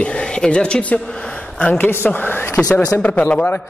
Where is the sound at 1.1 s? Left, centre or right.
Left.